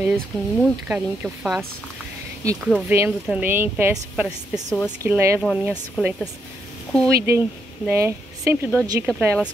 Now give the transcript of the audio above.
Mesmo, com muito carinho que eu faço e que eu vendo também. Peço para as pessoas que levam as minhas suculentas, cuidem, né? Sempre dou dica para elas.